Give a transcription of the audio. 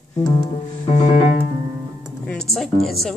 And it's a